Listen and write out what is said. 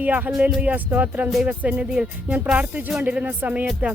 Hallelujah, സ്തോത്രം. ദൈവസന്നിധിയിൽ ഞാൻ പ്രാർത്ഥിച്ചുകൊണ്ടിരുന്ന സമയത്ത്.